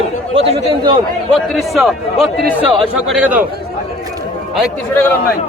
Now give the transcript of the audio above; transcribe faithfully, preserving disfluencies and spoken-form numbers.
বত্রিশশো তিনজন, বত্রিশশো, বত্রিশশো। আর সব টাকা দাও। আর একত্রিশশো টাকা নাই।